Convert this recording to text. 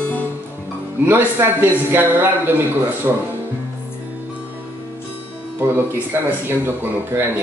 No está desgarrando mi corazón por lo que están haciendo con Ucrania.